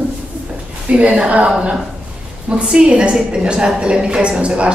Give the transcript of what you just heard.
Pimeänä aamuna. Mutta siinä sitten, jos ajattelee, mikä se on se.